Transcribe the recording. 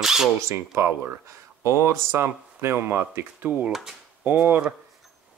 Closing power, or some pneumatic tool, or